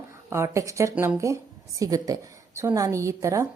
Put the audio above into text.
Texture ನಮಗೆ ಸಿಗುತ್ತೆ. So ನಾನು ಈ ಥರ.